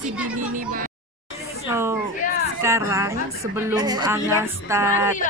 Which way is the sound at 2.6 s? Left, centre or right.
Centre.